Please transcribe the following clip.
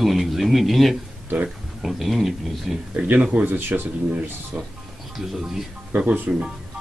У них взаймы денег. Так. Вот они мне принесли. А где находятся сейчас эти денежные средства? Вот лежат здесь. В какой сумме?